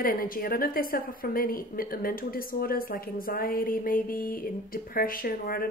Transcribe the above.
Energy. I don't know if they suffer from any mental disorders like anxiety, maybe, in depression, or I don't